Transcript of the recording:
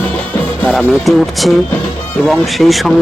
তারা মেতে উঠছে এবং সেই সঙ্গে।